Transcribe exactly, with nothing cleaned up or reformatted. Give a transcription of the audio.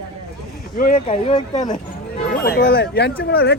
यो एक आहे, यो एक त्याला, यो फोटोवाला आहे. यांचे मला.